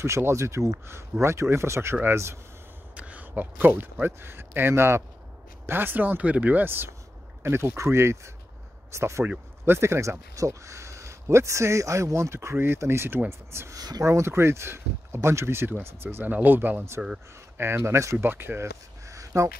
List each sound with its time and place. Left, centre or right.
0.0 s speech: right
3.0 s speech: right
9.2 s speech: right
9.8 s speech: right
13.7 s speech: right
14.0 s speech: right
18.1 s speech: right
19.0 s a sound: right